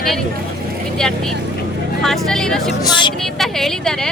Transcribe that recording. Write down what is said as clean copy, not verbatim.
ವಿದ್ಯಾರ್ಥಿ. ಹಾಸ್ಟೆಲ್ ಏನೋ ಶಿಫ್ಟ್ ಮಾಡ್ತೀನಿ ಅಂತ ಹೇಳಿದ್ದಾರೆ.